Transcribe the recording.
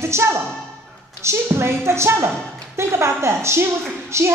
The cello. She played the cello. Think about that. She